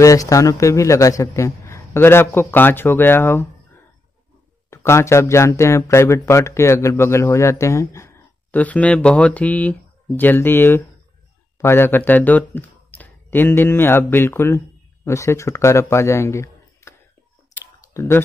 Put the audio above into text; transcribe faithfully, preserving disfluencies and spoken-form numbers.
स्थानों पे भी लगा सकते हैं। अगर आपको कांच हो गया हो तो कांच आप जानते हैं प्राइवेट पार्ट के अगल बगल हो जाते हैं, तो उसमें बहुत ही जल्दी ये फ़ायदा करता है। दो तीन दिन में आप बिल्कुल उससे छुटकारा पा जाएंगे। तो दोस्तों।